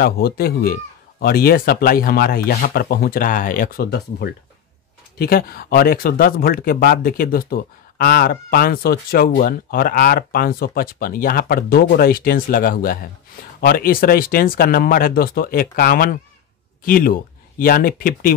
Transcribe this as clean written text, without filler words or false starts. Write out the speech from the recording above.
होते हुए और ये सप्लाई हमारा यहाँ पर पहुँच रहा है 110 वोल्ट, ठीक है। और 110 वोल्ट के बाद देखिए दोस्तों R554 और R555 यहाँ पर दो गो रेजिस्टेंस लगा हुआ है और इस रेजिस्टेंस का नंबर है दोस्तों 51 किलो, यानी 51।